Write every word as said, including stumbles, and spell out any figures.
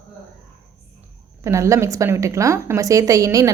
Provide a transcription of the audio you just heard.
இப்போ நல்லா மிக்ஸ் பண்ணி விட்டுக்கலாம். நம்ம சேர்த்த எண்ணெய்.